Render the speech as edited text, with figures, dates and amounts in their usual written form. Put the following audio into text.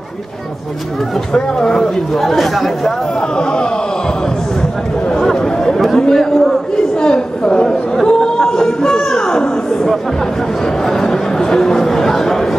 Pour faire Numéro 19, Conge.